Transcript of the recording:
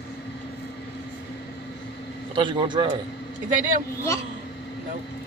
I thought you were gonna drive. Is that them? Yeah. Nope.